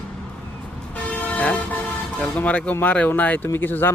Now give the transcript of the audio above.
হ্যাঁ, তাহলে তোমার কেউ মারেও নাই, তুমি কিছু জানো?